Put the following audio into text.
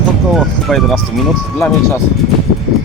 Około chyba 11 minut. Dla mnie czas.